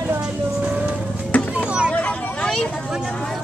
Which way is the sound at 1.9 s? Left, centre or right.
Left.